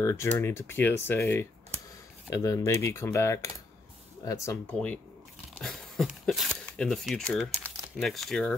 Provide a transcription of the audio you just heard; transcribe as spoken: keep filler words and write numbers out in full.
Journey to P S A, and then maybe come back at some point in the future, next year.